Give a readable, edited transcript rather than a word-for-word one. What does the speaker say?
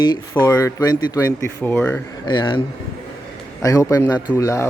For 2024. Ayan. I hope I'm not too loud.